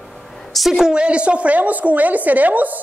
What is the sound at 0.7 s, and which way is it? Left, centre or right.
A woman's voice, centre.